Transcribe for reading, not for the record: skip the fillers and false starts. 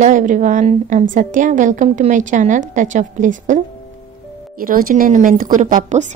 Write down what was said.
Hello everyone, I'm Satya. Welcome to my channel Touch of Blissful. ఈరోజు నేను మెంతికూర పప్పు.